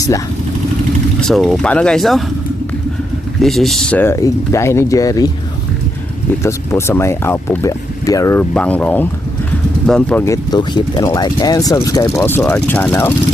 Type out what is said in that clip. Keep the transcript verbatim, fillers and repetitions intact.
Isla. So, paano guys, no? This is uh, biyahe ni Jerry dito po sa may Apo Pier Bangrong. Don't forget to hit and like and subscribe also our channel.